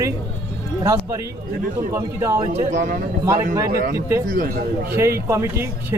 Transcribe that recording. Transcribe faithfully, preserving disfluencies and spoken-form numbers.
রাজবাড়ি যে নতুন কমিটি দেওয়া হয়েছে মালিক ভাইয়ের নেতৃত্বে, সেই কমিটি।